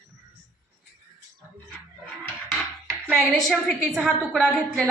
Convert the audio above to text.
Magnesium फितीचा हा तुकडा घेतलेला.